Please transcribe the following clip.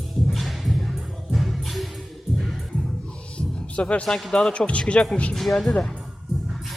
Bu sefer sanki daha da çok çıkacakmış gibi geldi de.